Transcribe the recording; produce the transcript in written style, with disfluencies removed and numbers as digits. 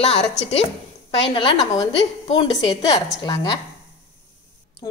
எல்லாம் அரைச்சிட்டு ஃபைனலாக நம்ம வந்து பூண்டு சேர்த்து அரைச்சிக்கலாங்க.